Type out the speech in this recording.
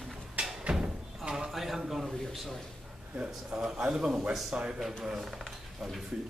I haven't gone over here, sorry. Yes, I live on the west side of the